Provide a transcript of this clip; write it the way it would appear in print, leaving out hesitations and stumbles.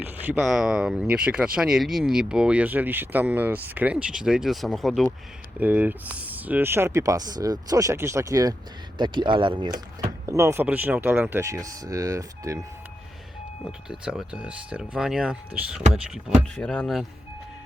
Chyba nieprzekraczanie linii, bo jeżeli się tam skręci, czy dojedzie do samochodu, szarpie pas. Coś, jakiś taki alarm jest. No, fabryczny autoalarm też jest w tym. No tutaj całe to jest sterowania, też schoweczki pootwierane.